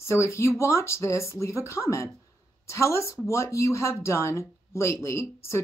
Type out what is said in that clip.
So if you watch this, leave a comment. Tell us what you have done lately. So